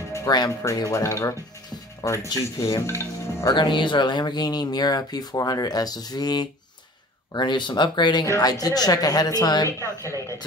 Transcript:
Grand Prix, whatever, or GP. We're going to use our Lamborghini Miura P400 SV. We're going to do some upgrading. I did check ahead of time to